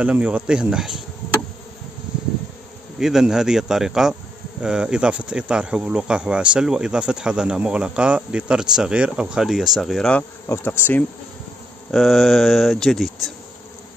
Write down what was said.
لم يغطيه النحل. إذن هذه الطريقة، إضافة إطار حبوب لقاح وعسل، وإضافة حضنة مغلقة لطرد صغير أو خلية صغيرة أو تقسيم جديد.